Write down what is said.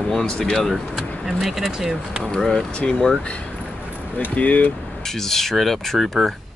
Ones together. And make it a two. All right, teamwork. Thank you. She's a straight up trooper.